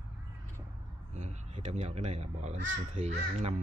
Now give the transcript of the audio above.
Thì trong vòng cái này là bò lên thì khoảng 5.